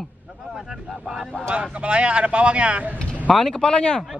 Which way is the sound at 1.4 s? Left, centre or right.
Right.